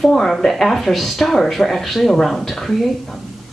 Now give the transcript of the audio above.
Formed after stars were actually around to create them.